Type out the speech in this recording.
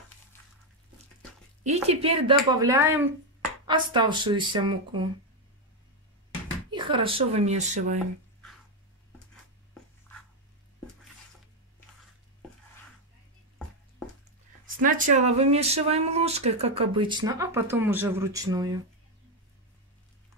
И теперь добавляем оставшуюся муку. И хорошо вымешиваем. Сначала вымешиваем ложкой, как обычно, а потом уже вручную.